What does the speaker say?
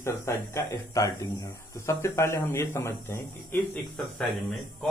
Exercise का starting है। तो सबसे पहले हम ये समझते हैं कि इस एक्सरसाइज में।